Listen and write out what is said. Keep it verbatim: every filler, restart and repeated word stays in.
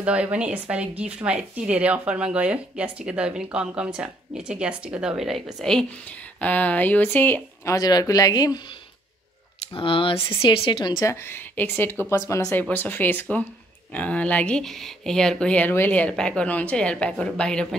दबाई पनि यसपालि गिफ्टमा यति धेरै अफरमा गयो। ग्यास्ट्रिकको दबाई पनि कम कम छ। यो चाहिँ ग्यास्ट्रिकको दबाई रहेको छ है। यो चाहिँ हजुरहरूको लागि सेट सेट हुन्छ। एक सेटको पचपन्न सय पर्छ फेसको लागि। हेयरको hair oil, hair प्याकहरू हुन्छ। हेयर प्याकहरू बाहिर पनि।